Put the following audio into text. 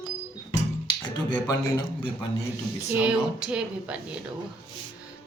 একটু ভেপার নিয়ে নাও, ভেপার নিয়ে একটু বিশ্রাম খেয়ে নাও। উঠে ভেপার নিয়ে নেবো।